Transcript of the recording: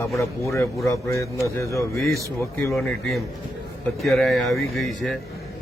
આપણા પૂરેપૂરા પ્રયત્ન છે. જો 20 વકીલોની ટીમ અત્યારે અહીં આવી ગઈ છે.